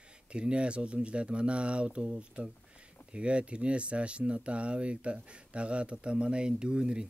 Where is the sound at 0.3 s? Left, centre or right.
Right.